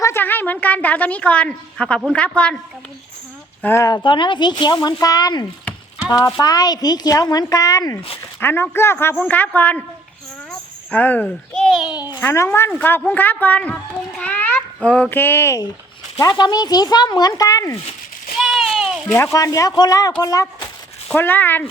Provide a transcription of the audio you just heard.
ก็จะให้เหมือนกันแต่เอาตัวนี้ก่อนเอาขอบคุณครับก่อน ขอบคุณครับ เออตอนนั้นเป็นสีเขียวเหมือนกัน ต่อไปสีเขียวเหมือนกันเอาน้องเกื้อขอบคุณครับก่อน ครับ เออ เย้ เอาน้องม่อนขอบคุณครับก่อน ขอบคุณครับ โอเค แล้วจะมีสีส้มเหมือนกัน เย้ เดี๋ยวก่อนเดี๋ยวคนละอัน